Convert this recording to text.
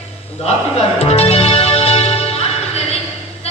ಒಂದು 6 ತಿಂಗಳಾಗಿದೆ. 6 ತಿಂಗಳಲ್ಲಿ.